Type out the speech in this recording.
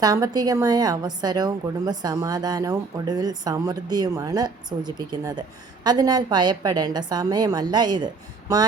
സാമ്പത്തികമായ അവസരവും കുടുംബ സമാധാനവും ഒടുവിൽ സമൃദ്ധിയുമാണ് സൂചിപ്പിക്കുന്നത്. അതിനാൽ ഭയപ്പെടേണ്ട സമയമല്ല ഇത്.